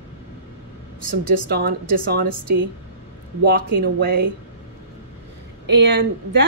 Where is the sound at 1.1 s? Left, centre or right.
Right.